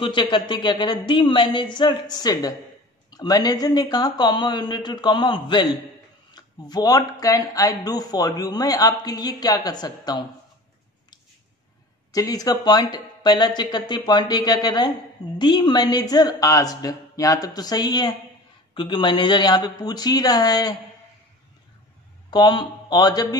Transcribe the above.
Check करते हैं क्या कह रहे हैं। दी manager said, manager ने कहा, comma inverted comma well what can I do for you, मैं आपके लिए क्या कर सकता हूं। चलिए इसका पॉइंट पहला चेक करते हैं। पॉइंट ए क्या कह रहा है, दी मैनेजर आस्क्ड, यहां तक तो सही है क्योंकि मैनेजर यहाँ पे पूछ ही रहा है। कॉम, और जब भी